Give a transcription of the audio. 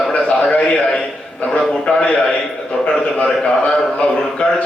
നമ്മുടെ സഹകാരിയായി, നമ്മുടെ കൂട്ടാളിയായി തൊട്ടടുത്തുള്ളവരെ കാണാനുള്ള ഒരു ഉൾക്കാഴ്ച.